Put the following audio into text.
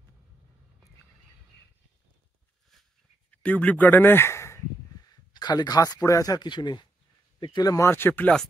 Tulip গার্ডেনে খালি ঘাস পড়ে আছে আর কিছু নেই। দেখতে পেলে মার্চ এপ্রিলে আসতে।